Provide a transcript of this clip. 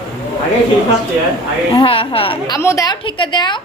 আগে ঠিক আছে আগে। হ্যাঁ হ্যাঁ, আম্মু দাও, ঠিক করে দাও।